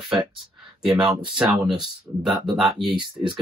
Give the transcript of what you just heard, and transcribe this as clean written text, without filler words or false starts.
Affect the amount of sourness that yeast is